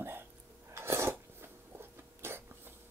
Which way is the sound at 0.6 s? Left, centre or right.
Right.